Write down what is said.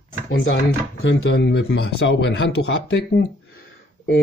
Und dann könnt ihr mit einem sauberen Handtuch abdecken.